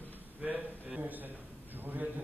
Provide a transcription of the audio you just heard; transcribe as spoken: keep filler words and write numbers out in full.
Ve e, Cumhuriyet'in.